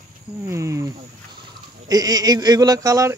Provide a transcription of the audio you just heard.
এগুলা কালার।